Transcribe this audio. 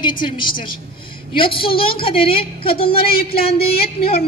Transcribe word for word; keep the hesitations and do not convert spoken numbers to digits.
Getirmiştir. Yoksulluğun kaderi kadınlara yüklendiği yetmiyormuş.